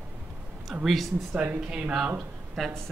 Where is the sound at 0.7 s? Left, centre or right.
Centre.